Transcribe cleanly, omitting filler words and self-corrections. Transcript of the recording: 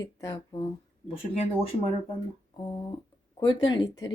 있다고. 무슨 개인데 50만 원을 받노? 골든.